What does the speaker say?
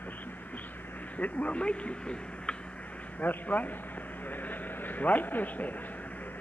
It will make you fool. That's right. Rightly said.